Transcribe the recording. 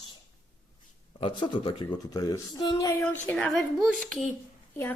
A co to takiego tutaj jest? Zmieniają się nawet buźki.